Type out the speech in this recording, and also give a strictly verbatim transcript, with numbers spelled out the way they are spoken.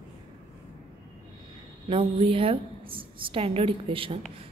Now we have standard equation.